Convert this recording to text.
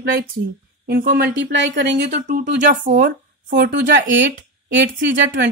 3, इनको मल्टीप्लाई करेंगे तो 2 2 जा 4, 4 2 जा 8, 8 3 जा।